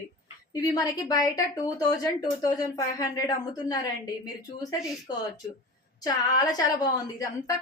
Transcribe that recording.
ఇవి మనకి బయట 2000, 2500 అమ్ముతున్నారండి. మీరు చూసే తీసుకోవచ్చు. చాలా చాలా బాగుంది. ఇదంతా.